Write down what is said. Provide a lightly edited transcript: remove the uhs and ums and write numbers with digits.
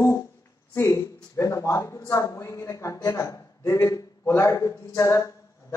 See, when the molecules are moving in a container, they will collide with each other.